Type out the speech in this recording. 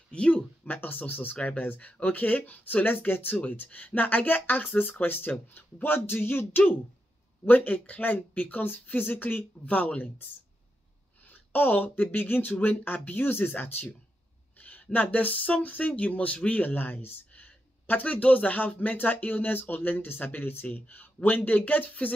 You, my awesome subscribers. Okay, so let's get to it. Now, I get asked this question: what do you do when a client becomes physically violent or they begin to rain abuses at you? Now, there's something you must realize, particularly those that have mental illness or learning disability. When they get physically